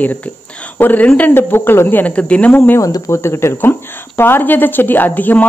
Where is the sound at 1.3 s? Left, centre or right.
Left.